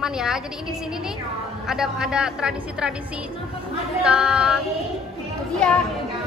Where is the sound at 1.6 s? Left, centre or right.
Centre.